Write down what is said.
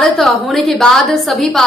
होने के बाद सभी।